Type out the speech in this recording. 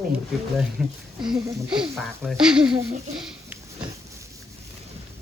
มันติดเลย มันติดปากเลย.